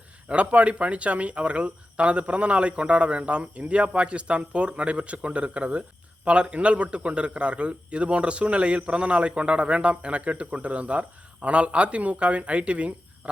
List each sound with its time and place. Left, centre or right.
0.3 s a man's voice: right